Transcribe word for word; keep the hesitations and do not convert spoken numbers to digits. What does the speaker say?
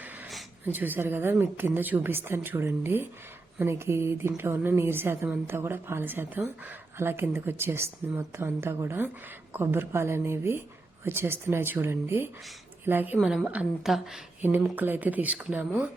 చూసారు కదా, మీకు కింద చూపిస్తాను చూడండి. మనకి దీంట్లో ఉన్న నీరు శాతం అంతా కూడా పాల శాతం అలా కిందకు వచ్చేస్తుంది. మొత్తం అంతా కూడా కొబ్బరి పాలు అనేవి వచ్చేస్తున్నాయి చూడండి. ఇలాగే మనం అంతా ఎన్ని ముక్కలు అయితే తీసుకున్నామో.